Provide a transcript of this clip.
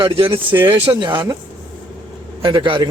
അടിച്ചതിന് ശേഷം ഞാൻ അതിന്റെ കാര്യങ്ങൾ.